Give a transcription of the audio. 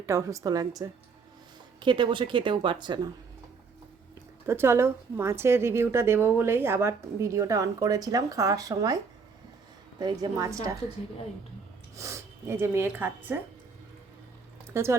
অসুস্থ লাগছে, খেতে বসে খেতেও পারছে না। তো চলো মাছের রিভিউটা দেবো বলেই আবার ভিডিওটা অন করেছিলাম খাওয়ার সময়। তো এই যে মাছটা, এই যে মেয়ে খাচ্ছে। তো চলো।